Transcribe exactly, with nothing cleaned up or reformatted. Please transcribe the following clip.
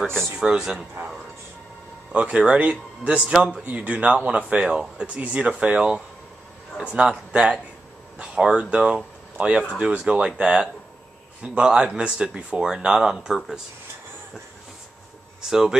Freaking frozen. Powers. Okay, ready? This jump, you do not want to fail. It's easy to fail. It's not that hard, though. All you have to do is go like that. But I've missed it before, and not on purpose. So